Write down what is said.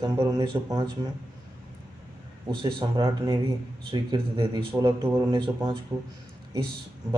सितंबर 1905 में उसे सम्राट ने भी स्वीकृति दे दी। 16 अक्टूबर 1905 को इस।